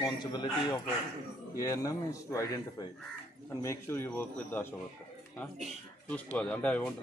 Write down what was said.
Responsibility of ANM is to identify and make sure you work with the ASHA worker. చూసుకోవాలి. అంటే I want.